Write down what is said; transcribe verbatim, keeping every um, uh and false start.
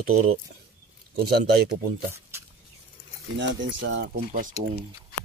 Turo kung saan tayo pupunta. Tingnan natin sa kumpas kung.